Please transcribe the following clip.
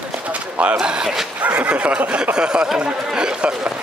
あ、やばい。